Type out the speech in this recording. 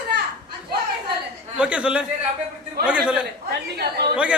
Okay சொல்லு, okay சொல்லு, okay.